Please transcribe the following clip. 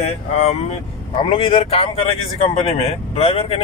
हम लोग इधर काम कर रहे हैं किसी कंपनी में, ड्राइवर के।